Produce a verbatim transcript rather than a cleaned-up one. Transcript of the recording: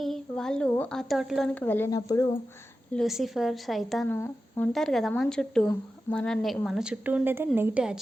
వాళ్ళు ఆ తోటలోనికి వెళ్ళినప్పుడు లూసిఫర్, సైతాను ఉంటారు కదా మన చుట్టూ, మన మన చుట్టూ ఉండేదే నెగిటివ్.